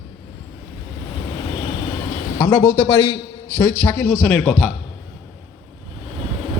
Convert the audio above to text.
আমরা বলতে পারি শহীদ শাকিল হোসেনের কথা।